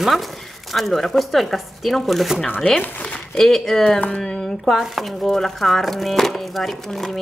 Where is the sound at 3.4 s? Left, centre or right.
Centre.